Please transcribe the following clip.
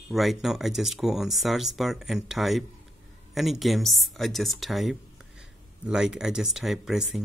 Right now I just go on search bar and type any games. I just type, like I just type Racing.